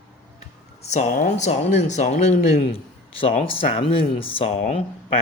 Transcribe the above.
221 211 231 2